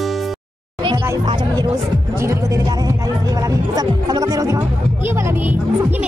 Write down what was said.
Guys आज हम ये रोज जीजू को देने जा रहे हैं। गाइस ये वाला भी सब लोग अपने रोज दिखाओ, ये वाला भी, ये।